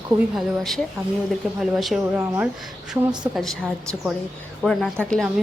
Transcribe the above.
খুবই ভালোবাসে, আমি ওদেরকে ভালোবাসি, ওরা আমার সমস্ত কাজে সাহায্য করে। ওরা না থাকলে আমি।